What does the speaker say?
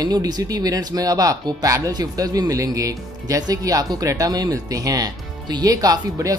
Venue DCT variants में अब आपको पैडल शिफ्टर्स भी मिलेंगे, जैसे कि आपको क्रेटा में मिलते हैं। तो ये काफ़ी बढ़िया।